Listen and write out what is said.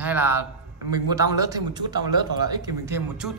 Hay là mình mua 8 Plus thêm một chút 8 Plus, hoặc là X thì mình thêm một chút.